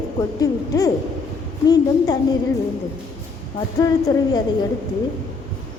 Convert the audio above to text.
கொட்டிவிட்டு மீண்டும் தண்ணீரில் விழுந்தது. மற்றொரு துறவி அதை எடுத்து.